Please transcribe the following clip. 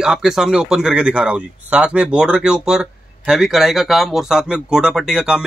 आपके सामने ओपन करके दिखा रहा हूँ जी। साथ में बॉर्डर के ऊपर हैवी कढ़ाई का काम और साथ में गोटा पट्टी का काम।